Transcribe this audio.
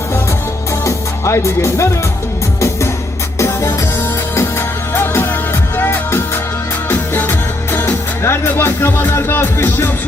Haydi gelin hanım. Nerede bu akrabalar, bir alkış yapsın.